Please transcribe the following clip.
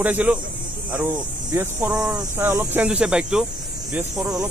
উঠাইছিলোঁ আৰু BS4ৰ চাই অলপ চেঞ্জ হৈছে বাইকটো। BS4ৰ অলপ।